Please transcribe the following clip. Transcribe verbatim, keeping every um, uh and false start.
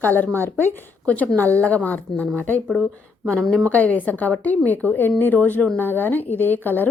Colour మారిపోయి కొంచెం నల్లగా మారుతుంది అనమాట. ఇప్పుడు మనం నిమ్మకాయ వేసాం కాబట్టి మీకు ఎన్ని రోజులు ఉన్నా కానీ ఇదే కలరు.